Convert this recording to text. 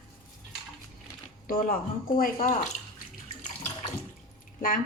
ตัวหล่อฮังกล้วยก็ ล้าง